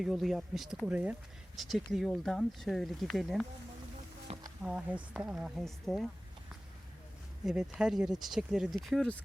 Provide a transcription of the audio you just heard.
Yolu yapmıştık oraya. Çiçekli yoldan şöyle gidelim. Aheste aheste. Evet, her yere çiçekleri dikiyoruz.